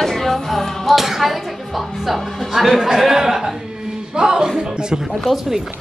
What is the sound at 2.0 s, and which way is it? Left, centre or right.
Speech, centre.